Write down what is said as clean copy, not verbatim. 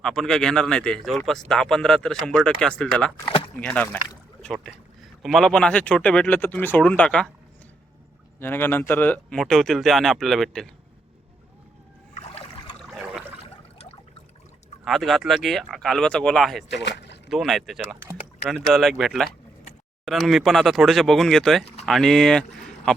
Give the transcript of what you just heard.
आपण काय घेणार नाही ते. जवळपास 10-15 तर 100% असतील, त्याला घेणार नाही छोटे. तुम्हाला पण असे छोटे भेटले तर तुम्ही सोडून टाका, जेणेकरून नंतर मोठे होतील ते आणि आपल्याला भेटतील. हे बघा, हात घातला की कालव्याचा गोला आहेच. ते बघा, दोन आहेत त्याच्याला. प्रणिताला एक भेटलाय. मित्रांनो, मी पण आता थोडेसे बघून घेतोय आणि.